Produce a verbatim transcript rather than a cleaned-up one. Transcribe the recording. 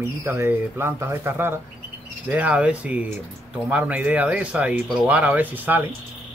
Semillitas de plantas de estas raras. Deja a ver si tomar una idea de esa y probar a ver si sale.